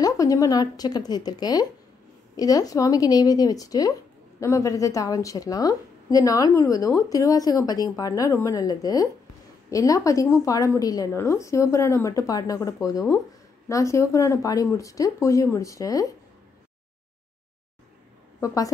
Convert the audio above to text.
கொஞ்சமாக நாட்டு சக்கரை சேர்த்துருக்கேன். இதை சுவாமிக்கு நெய்வேத்தியம் வச்சுட்டு நம்ம விரதத்தை ஆரம்பிச்சிடலாம். இந்த நாள் முழுவதும் திருவாசகம் பதிகம் பாடினா ரொம்ப நல்லது. எல்லா பதிகமும் பாட முடியலனாலும் சிவபுராணம் மட்டும் பாடினா கூட போதும். நான் சிவபுராணம் பாடி முடிச்சுட்டு பூஜையை முடிச்சிட்டேன். இப்போ.